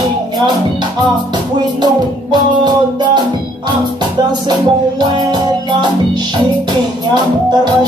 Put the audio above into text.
Ah, fui num boda, ah, dancei com ela, Chiquinha, tá.